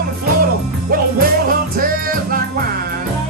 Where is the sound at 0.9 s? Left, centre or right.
Right.